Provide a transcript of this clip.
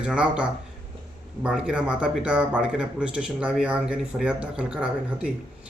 જણાવતા બાળકીના માતા પિતા બાળકીને પોલીસ સ્ટેશન લાવી આ અંગેની ફરિયાદ દાખલ કરાવેલ હતી.